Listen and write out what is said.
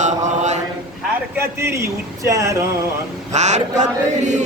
হয়। হারকাতেরই উচ্চারণ। হারকাতেরই।